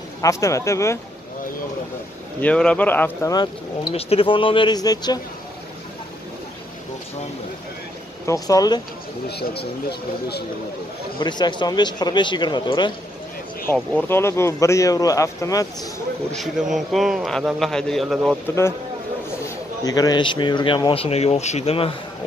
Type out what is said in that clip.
Avtomat bu? Yevro 1 avtomat 15. Telefon nomeringiz nechi? 90 90 185 45 24. 185 45 24. Xo'p, o'rtoqlar, bu 1 yevro avtomat ko'rishingiz mumkin. Odamlar haydaganlar deyaptilar. 25 ming yurgan mashinaga o'xshaydimi?